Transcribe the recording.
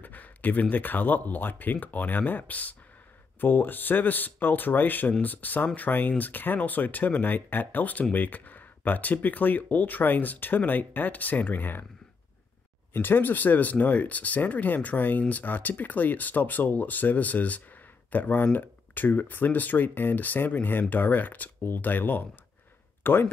Given the colour light pink on our maps. For service alterations, some trains can also terminate at Elsternwick, but typically all trains terminate at Sandringham. In terms of service notes, Sandringham trains are typically stops all services that run to Flinders Street and Sandringham direct all day long. Going